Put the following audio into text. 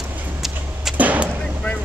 I think maybe.